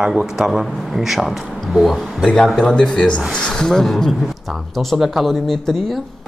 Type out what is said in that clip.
Água que estava inchado. Boa. Obrigado pela defesa. Tá. Então, sobre a calorimetria.